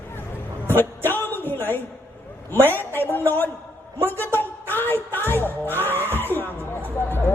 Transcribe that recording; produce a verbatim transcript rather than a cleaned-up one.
ถ้าเจอมึงที่ไหน แม้แต่มึงนอน มึงก็ต้องตายตายตาย